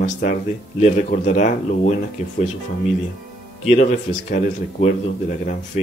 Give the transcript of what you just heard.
Más tarde le recordará lo buena que fue su familia. Quiero refrescar el recuerdo de la gran fe.